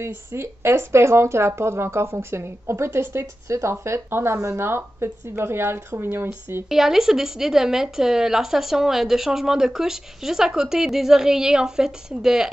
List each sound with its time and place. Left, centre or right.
0.0 s speech: right
3.4 s speech: right
6.7 s speech: centre